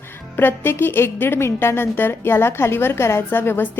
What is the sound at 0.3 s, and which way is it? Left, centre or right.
A woman's voice, left.